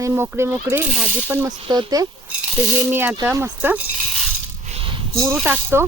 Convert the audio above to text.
आणि मोकळी मोकळी भाजी पण मस्त होते. तर हे मी आता मस्त मुरू टाकतो.